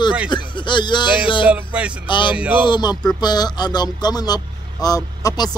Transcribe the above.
Celebration. Yeah. Celebration today, I'm go home and prepare, and I'm coming up upper.